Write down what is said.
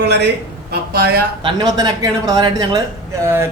പപ്പായ, തണ്ണിമത്തനൊക്കെയാണ് പ്രധാനമായിട്ട് ഞങ്ങൾ.